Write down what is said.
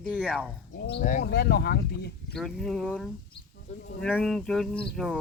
เดียว โอ้ แล่นเอาหางตี 00 100